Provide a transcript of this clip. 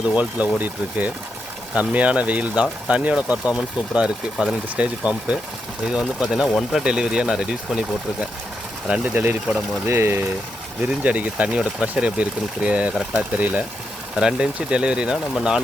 வோல்ட்டில் ஓடிட்டுருக்கு. கம்மியான வெயில் தான். தண்ணியோட பர்ஃபார்மன்ஸ் சூப்பராக இருக்குது. 18 stage pump. இது வந்து பார்த்திங்கன்னா 1.5 டெலிவரியை நான் ரெடியூஸ் பண்ணி போட்டிருக்கேன். 2 டெலிவரி போடும்போது விரிஞ்சு அடிக்க தண்ணியோட ப்ரெஷர் எப்படி இருக்குன்னு கரெக்டாக தெரியல. 2 இன்ச்சு டெலிவரினா நம்ம 4.